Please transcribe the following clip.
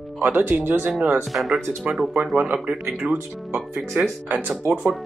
Other changes in Android 6.0.1 update includes bug fixes and support for